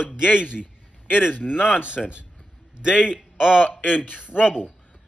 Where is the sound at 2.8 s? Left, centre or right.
Centre.